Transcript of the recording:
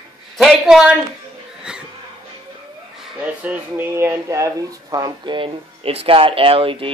Take one! This is me and Debbie's pumpkin. It's got LED.